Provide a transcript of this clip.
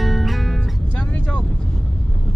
Chandni Chowk.